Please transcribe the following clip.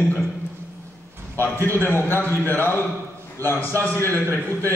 Muncă. Partidul Democrat Liberal lansa zilele trecute.